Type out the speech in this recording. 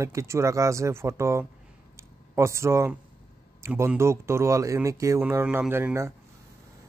কিছু রাখা আছে, ফটো, অস্ত্র, বন্দুক, তরোয়াল। এমনি কে ওনার নাম জানি না।